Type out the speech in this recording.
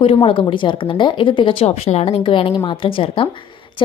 കുരുമുളകും കൂടി ചേർക്കുന്നുണ്ട്. ഇത് തികച്ചും ഓപ്ഷണലാണ്, നിങ്ങൾക്ക് വേണമെങ്കിൽ മാത്രം ചേർക്കാം.